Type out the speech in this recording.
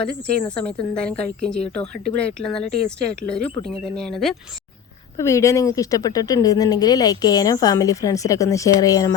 ചെയ്യുന്ന സമയത്ത് എന്തായാലും കഴിക്കുകയും ചെയ്യും കേട്ടോ. അടിപൊളിയായിട്ടുള്ള നല്ല ടേസ്റ്റി ആയിട്ടുള്ള ഒരു പുഡിങ് തന്നെയാണിത്. അപ്പോൾ വീഡിയോ നിങ്ങൾക്ക് ഇഷ്ടപ്പെട്ടിട്ടുണ്ടെന്നുണ്ടെങ്കിൽ ലൈക്ക് ചെയ്യാനും ഫാമിലി ഫ്രണ്ട്സിനൊക്കെ ഒന്ന് ഷെയർ ചെയ്യാനും.